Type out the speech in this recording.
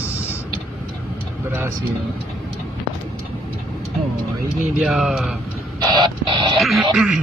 Berhasil. Oh, ini dia.